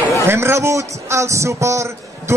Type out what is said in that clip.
Hem rebut el suport.